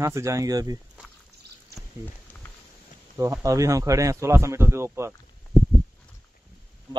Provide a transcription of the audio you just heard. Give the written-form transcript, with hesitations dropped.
यहाँ से जाएंगे अभी। तो अभी हम खड़े हैं 1600 मीटर के ऊपर।